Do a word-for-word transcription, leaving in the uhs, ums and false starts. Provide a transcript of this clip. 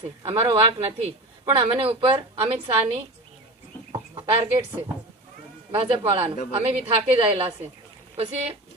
અમારો વાંક નથી, પણ અમને ઉપર અમિત શાહની ટાર્ગેટ છે ભાજપવાળાનો. અમે બી થાકી જાયેલા છે. પછી.